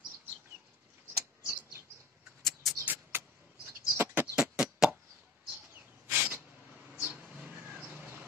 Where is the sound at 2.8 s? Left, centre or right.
Right.